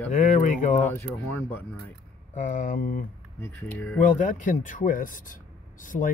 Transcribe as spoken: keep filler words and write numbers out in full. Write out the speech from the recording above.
There we go. Is your horn button right? Um, Make sure you're... Well, that can twist slightly.